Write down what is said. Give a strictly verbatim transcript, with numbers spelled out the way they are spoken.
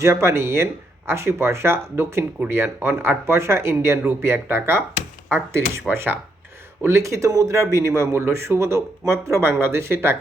জাপানি ইয়েন আশি পয়সা, দক্ষিণ কোরিয়ান অন আট পয়সা, ইন্ডিয়ান রুপি এক টাকা আটত্রিশ পয়সা। উল্লেখিত মুদ্রার বিনিময় মূল্য শুধুমাত্র বাংলাদেশি টাকা।